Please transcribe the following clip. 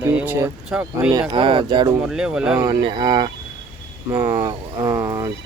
ગયું છે. અને આ ઝાડુ અને આ.